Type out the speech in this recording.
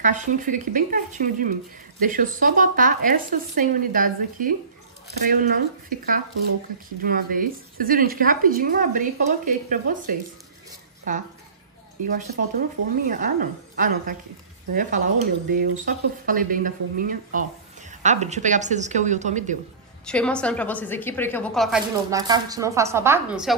Caixinha que fica aqui bem pertinho de mim. Deixa eu só botar essas 100 unidades aqui pra eu não ficar louca aqui de uma vez. Vocês viram, gente, que rapidinho eu abri e coloquei aqui pra vocês, tá? E eu acho que tá faltando uma forminha. Ah, não. Ah, não, tá aqui. Eu ia falar, oh, meu Deus, só porque eu falei bem da forminha. Ó, abri. Deixa eu pegar pra vocês os que o Wilton me deu. Deixa eu ir mostrando pra vocês aqui, porque eu vou colocar de novo na caixa, porque senão eu faço uma bagunça.